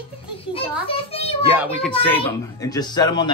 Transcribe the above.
Yeah, we could save them and just set them on that.